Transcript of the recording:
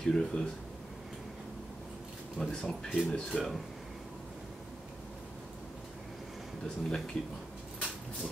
Anterior first. But there's some pain as well. It doesn't like it.